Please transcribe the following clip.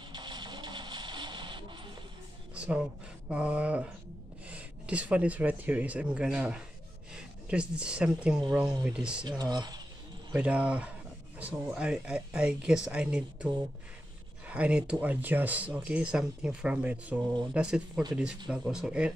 So this one is right here is I'm gonna, there's something wrong with this so I guess I need to adjust, okay, something from it. So that's it for today's vlog also.